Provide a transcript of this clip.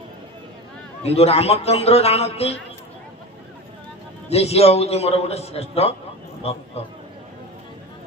କିନ୍ତୁ ରାମଚନ୍ଦ୍ର ଜାଣନ୍ତି ଯେ ସିଏ ହଉଛି ମୋର ଗୋଟେ ଶ୍ରେଷ୍ଠ ଭକ୍ତ।